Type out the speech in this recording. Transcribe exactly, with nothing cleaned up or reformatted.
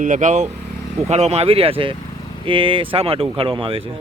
લગાવ ઉખાડવામાં આવી રહ્યા છે, એ શા માટે ઉખાડવામાં આવે છે?